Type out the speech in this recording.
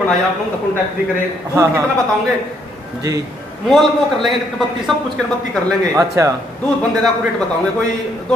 बनाया, आप लोग कॉन्टैक्ट भी करें। हाँ, कितना बताओगे? जी। मोल वो कर लेंगे, कितने बत्ती सब कुछ कर बत्ती कर लेंगे। अच्छा। दूध बंदे का रेट बताओगे कोई।